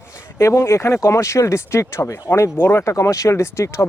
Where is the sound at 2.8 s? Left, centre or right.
Left.